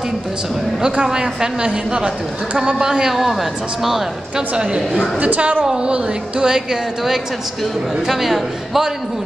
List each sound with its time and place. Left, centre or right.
0.8 s a woman's voice: centre
5.2 s a woman's voice: right; by 8.9 s centre